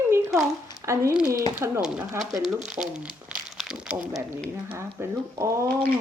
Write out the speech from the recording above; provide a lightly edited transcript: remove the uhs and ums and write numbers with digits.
มีของ อันนี้มีขนมนะคะ เป็นลูกอม ลูกอมแบบนี้นะคะ เป็นลูกอม